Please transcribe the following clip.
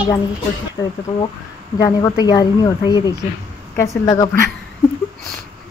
जाने की कोशिश कर रहे थे तो वो जाने को तैयार ही नहीं होता। ये देखिए कैसे लगा पड़ा।